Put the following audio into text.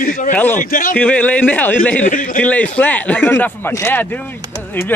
Hello. He laying down. He lay flat. I learned that from my dad, dude. If you